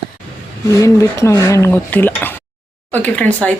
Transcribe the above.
ಏನು ಬಿಟ್ಟು ಏನು ಗೊತ್ತಿಲ್ಲ. ಓಕೆ ಫ್ರೆಂಡ್ಸ್, ಆಯ್ತು.